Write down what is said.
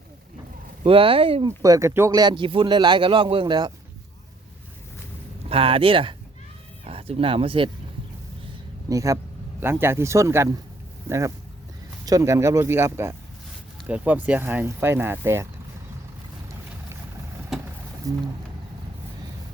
เว้ยเปิดกระจกแลนขี้ฝุ่นหลายๆก็ล่องเบิ่งแล้ว ผ่าดิล่ะ ผ่าจุ่มน้ำมาเสร็จ นี่ครับ หลังจากที่ชนกัน นะครับ ชนกันกับรถปิกอัพก็ เกิดความเสียหายไฟหน้าแตก